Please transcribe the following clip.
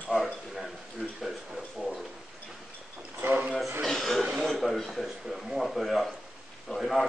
Arktinen yhteistyöfoorumi. Se on myös synnyttänyt muita yhteistyön muotoja, joihin.